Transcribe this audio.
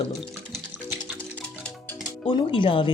Unu ilave.